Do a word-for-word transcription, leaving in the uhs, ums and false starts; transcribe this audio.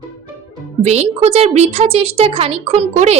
When খোঁজার বৃথা চেষ্টা খানিকক্ষণ করে।